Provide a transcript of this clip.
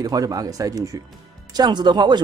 的话就把它给塞进去。这样子的话，为什么？